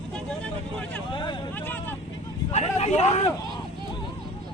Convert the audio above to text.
अरे।